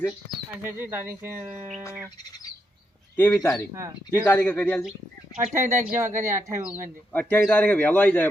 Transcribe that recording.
આ કેટલી તારીખ છે? 23 તારીખ. હા. કઈ તારીખે કરી આલજે? 28 તારીખ જેવા કરીએ, 28 29. 28 તારીખે વહેલો આવી જાય.